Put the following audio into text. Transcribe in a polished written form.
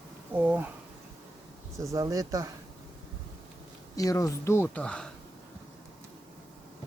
О, це залита і роздута.